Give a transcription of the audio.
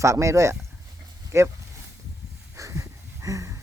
ฝากแม่ด้วยอ่ะ เก็บ